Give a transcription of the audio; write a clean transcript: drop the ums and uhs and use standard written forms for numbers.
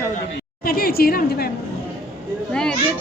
द्यायची राहून दे बाय. नाही.